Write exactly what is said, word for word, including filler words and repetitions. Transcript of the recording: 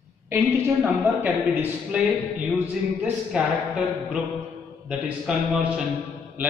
Integer number can be displayed using this character group, that is conversion.